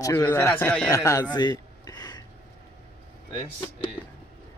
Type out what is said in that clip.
Como si hubiese nacido ayer, Sí. Entonces,